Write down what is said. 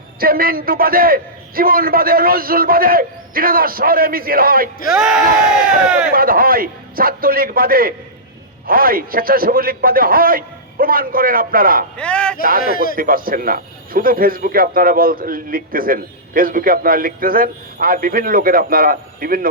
যে মিন্টু বাদে, জীবন বাদে, নজরুল বাদে ঝিনাইদহ শহরে মিছিল হয়, প্রতিবাদ হয়, ছাত্রলীগ বাদে হয়, স্বেচ্ছাসেবক লীগ বাদে হয়, প্রমাণ করেন আপনারা। তা তো করতে পারছেন না। শুধু ফেসবুকে আপনারা লিখতেছেন, ফেসবুকে আপনারা লিখতেছেন, আর বিভিন্ন লোকের আপনারা বিভিন্ন।